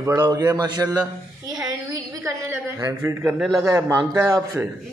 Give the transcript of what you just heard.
बड़ा हो गया माशाल्लाह। ये हैंड फीड भी करने लगा है। हैंड फीड करने लगा है, मांगता है आपसे?